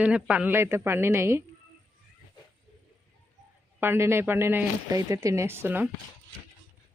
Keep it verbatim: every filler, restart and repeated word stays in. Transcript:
పండ్లు అయితే పండినాయి, పండినాయి పండినాయి అయితే తినేస్తున్నాం.